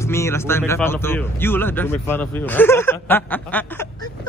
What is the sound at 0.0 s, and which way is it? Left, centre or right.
Speech, centre.